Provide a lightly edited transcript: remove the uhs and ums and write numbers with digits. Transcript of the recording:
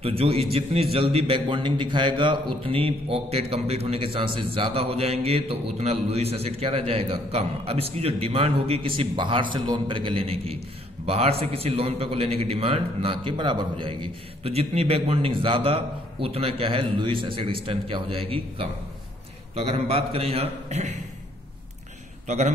तो जो जितनी जल्दी बैक बॉन्डिंग दिखाएगा उतनी ऑक्टेट कंप्लीट होने के चांसेस ज्यादा हो जाएंगे, तो उतना लुईस एसिड क्या रह जाएगा, कम। अब इसकी जो डिमांड होगी किसी बाहर से लोन पेयर के लेने की, बाहर से किसी लोन पेयर को लेने की डिमांड ना के बराबर हो जाएगी। तो जितनी बैक बॉन्डिंग ज्यादा उतना क्या है Lewis acid strength क्या हो जाएगी, कम। तो अगर हम बात करें यहां, तो अगर हम